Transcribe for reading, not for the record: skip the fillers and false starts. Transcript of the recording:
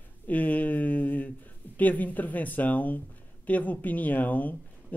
Teve intervenção, teve opinião.